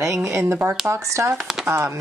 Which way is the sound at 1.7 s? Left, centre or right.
Right.